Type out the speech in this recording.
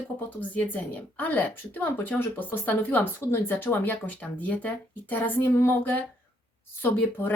Kłopotów z jedzeniem, ale przytyłam po ciąży, postanowiłam schudnąć, zaczęłam jakąś tam dietę i teraz nie mogę sobie poradzić.